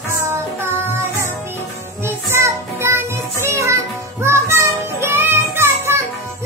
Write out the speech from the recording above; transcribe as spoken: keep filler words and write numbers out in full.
आकारपि निःशब्द निःस्पृहं भोगङ्गे कथं।